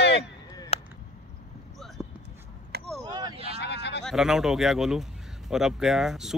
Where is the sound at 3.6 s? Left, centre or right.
Left.